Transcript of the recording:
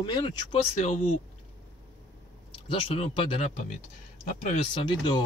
Spomenut ću poslije ovu, zašto mi on pade na pamet. Napravio sam video.